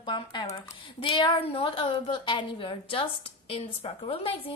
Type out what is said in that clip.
Bomb ever. They are not available anywhere, just in the Sparkleworld magazine.